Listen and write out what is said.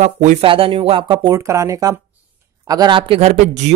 कोई फ़ायदा नहीं होगा आपका पोर्ट कराने का। अगर आपके घर पे जियो